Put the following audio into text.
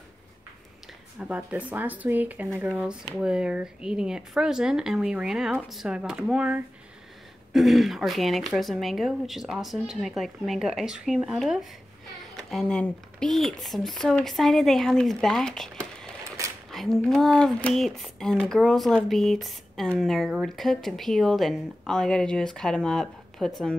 I bought this last week and the girls were eating it frozen and we ran out, so I bought more organic frozen mango, which is awesome to make like mango ice cream out of. And then beets. I'm so excited they have these back. I love beets and the girls love beets, and they're already cooked and peeled, and all I gotta do is cut them up, put some